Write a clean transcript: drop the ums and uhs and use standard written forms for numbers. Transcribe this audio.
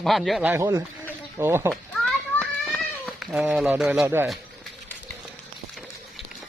บ้านเยอะหลายคนเลยโอ้ เออรอด้วยรอด้วย